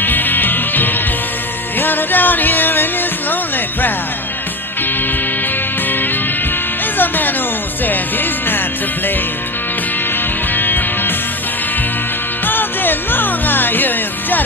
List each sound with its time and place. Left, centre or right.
0.0 s music: left
7.0 s music: left
10.5 s music: left
12.4 s music: left